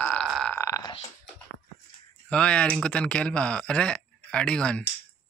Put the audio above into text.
ओ यार, इंको तन केलपा। अरे, अड़ीगोन।